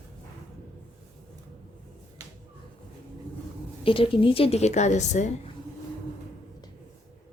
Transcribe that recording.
এটা কি নিচের দিকে কাজ আছে?